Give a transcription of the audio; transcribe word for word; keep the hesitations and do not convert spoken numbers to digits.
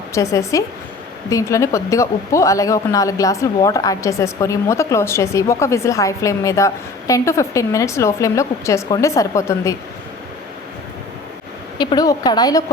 చేసేసి దీంట్లోనే కొద్దిగా ఉప్పు, అలాగే ఒక నాలుగు గ్లాసులు వాటర్ యాడ్ చేసేసుకొని మూత క్లోజ్ చేసి ఒక whistle high flame మీద ten to fifteen minutes లో ఫ్లేమ్లో కుక్ చేసుకోండి, సరిపోతుంది. ఇప్పుడు ఒక కడాయిలో.